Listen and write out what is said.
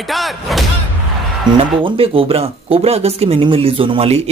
Number 1 पे cobra. Cobra अगस्त के महीने में रिलीज होने वाली।